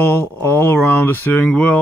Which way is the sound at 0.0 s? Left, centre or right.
Left.